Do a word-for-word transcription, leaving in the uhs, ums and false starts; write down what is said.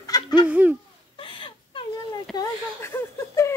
Allá en la casa.